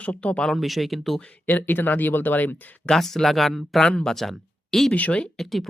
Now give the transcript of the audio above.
সপ্তাহ পালন বিষয়ে কিন্তু এটা না দিয়ে বলতে পারে গাছ লাগান প্রাণ বাঁচান, এই বিষয়ে একটি।